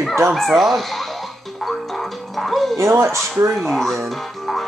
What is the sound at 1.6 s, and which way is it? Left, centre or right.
Music, centre.